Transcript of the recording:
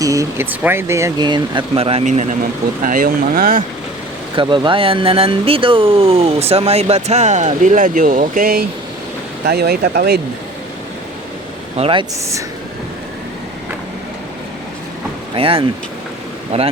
It's Friday again at marami na naman po tayong mga kababayan na nandito sa may Batha, Villaggio, okay? Tayo ay tatawid. Alright. Ayan. Marami.